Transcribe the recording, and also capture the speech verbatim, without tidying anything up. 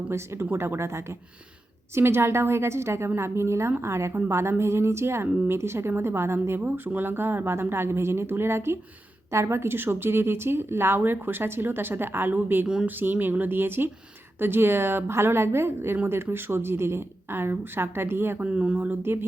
বেশ একটু গোটা গোটা থাকে। সিমের ঝালটা হয়ে গেছে, সেটাকে আমি নামিয়ে নিলাম। আর এখন বাদাম ভেজে নিচ্ছি। মেথি শাকের মধ্যে বাদাম দেবো, শুকনো লঙ্কা আর বাদামটা আগে ভেজে নিয়ে তুলে রাখি। তারপর কিছু সবজি দিয়ে দিচ্ছি। লাউয়ের খোসা ছিল, তার সাথে আলু, বেগুন, শিম এগুলো দিয়েছি। তো যে ভালো লাগবে এর মধ্যে একটু সবজি দিলে। আর শাকটা দিয়ে এখন নুন হলুদ দিয়ে।